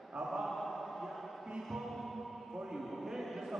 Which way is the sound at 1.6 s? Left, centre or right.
Centre.